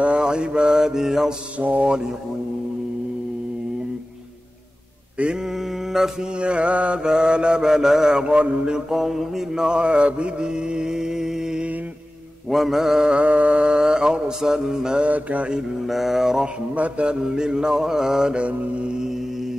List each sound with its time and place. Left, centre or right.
0.0 s mantra: right
1.6 s mantra: right
6.0 s mantra: centre
6.4 s mantra: right
7.0 s mantra: right
8.2 s mantra: right
8.9 s mantra: centre
9.6 s mantra: right
13.1 s mantra: right; by 15.0 s centre
15.0 s mantra: right
15.9 s mantra: centre
16.7 s mantra: right
17.2 s mantra: centre
18.3 s mantra: right